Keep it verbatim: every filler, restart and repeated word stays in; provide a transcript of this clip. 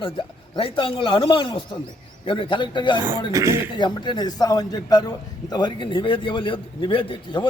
రైతాంగంలో అనుమానం వస్తుంది. కానీ కలెక్టర్ గారు కూడా నివేదిక ఎమ్మటనే ఇస్తామని చెప్పారు. ఇంతవరకు నివేదిక ఇవ్వలేదు, నివేదిక ఇవ్వ.